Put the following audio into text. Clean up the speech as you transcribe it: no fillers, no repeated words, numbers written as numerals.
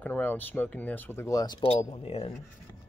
Around smoking this with a glass bulb on the end.